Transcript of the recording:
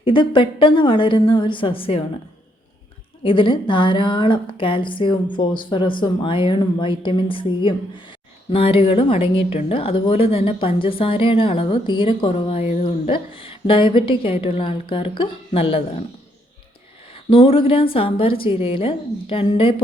ഇത് പെട്ടെന്ന് വളരുന്ന ഒരു സസ്യമാണ്. ഇതിൽ ധാരാളം കാൽസ്യവും ഫോസ്ഫറസും അയണും വൈറ്റമിൻ സിയും നാരുകളും അടങ്ങിയിട്ടുണ്ട്. അതുപോലെ തന്നെ പഞ്ചസാരയുടെ അളവ് തീരെ കുറവായതുകൊണ്ട് ഡയബറ്റിക് ആയിട്ടുള്ള ആൾക്കാർക്ക് നല്ലതാണ്. 100 ഗ്രാം സാമ്പാർ ചീരയിൽ 2.